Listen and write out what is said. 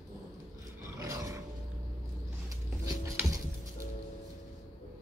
(no speech)